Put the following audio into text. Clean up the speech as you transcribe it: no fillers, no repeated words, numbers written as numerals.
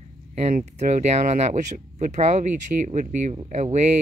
and throw down on that, which would probably be cheap, would be a way